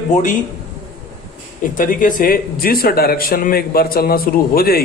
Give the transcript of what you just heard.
Body एक तरीके से जिस डायरेक्शन में एक बार चलना शुरू हो जाएगी।